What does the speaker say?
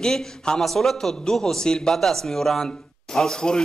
Ҳамасола то ду ҳосил ба даст меоранд. Аз.